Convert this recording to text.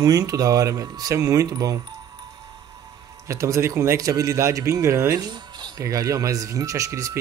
Muito da hora, velho. Isso é muito bom. Já estamos ali com um leque de habilidade bem grande. Vou pegar ali, ó, mais 20, acho que de